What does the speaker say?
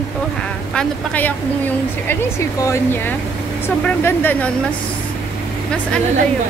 To ha. Paano pa kaya kung yung, ano yung zirconia? Sobrang ganda nun. Mas ano na yun.